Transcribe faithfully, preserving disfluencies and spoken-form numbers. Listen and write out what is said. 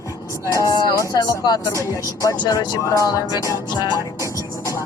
Е, оцей локатор, бачу, розібрали, видно вже.